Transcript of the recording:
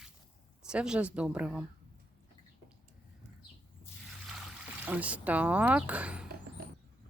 Це вже з добривом. Ось так.